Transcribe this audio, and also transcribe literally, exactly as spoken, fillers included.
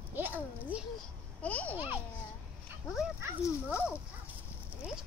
Yeah.